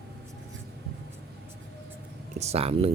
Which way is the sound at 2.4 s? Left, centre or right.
Right.